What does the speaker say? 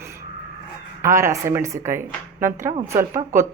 6 ಹಸಿಮೆಣಸಿಕಾಯಿ, ನಂತರ ಒಂದು ಸ್ವಲ್ಪ.